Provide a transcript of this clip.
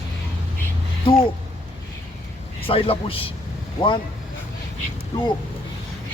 2, साईडला पुश. 1, 2.